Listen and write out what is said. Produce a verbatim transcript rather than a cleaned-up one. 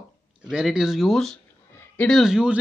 Where it is used? It is used.